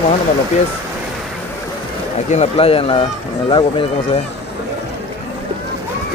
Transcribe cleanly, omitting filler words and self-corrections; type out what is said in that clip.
Mojándome los pies aquí en la playa, en el agua, miren cómo se ve.